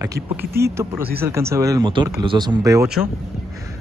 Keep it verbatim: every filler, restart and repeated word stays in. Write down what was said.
Aquí poquitito, pero sí se alcanza a ver el motor, que los dos son V ocho.